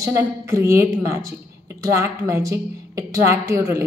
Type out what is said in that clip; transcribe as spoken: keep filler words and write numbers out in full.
And create magic, attract magic, attract your relationship.